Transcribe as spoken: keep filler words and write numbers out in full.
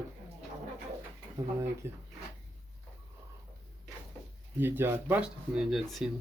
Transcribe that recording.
Гарненькі. Їдять. Бачите, як вони їдять сіно.